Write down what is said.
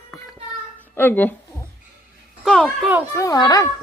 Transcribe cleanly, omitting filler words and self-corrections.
아이고. 꼭꼭 숨어라.